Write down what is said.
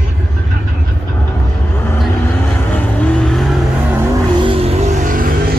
(no speech)